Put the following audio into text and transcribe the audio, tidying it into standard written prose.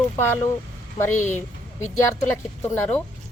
రూపాయలు మరి విద్యార్థులకు ఇస్తున్నారు.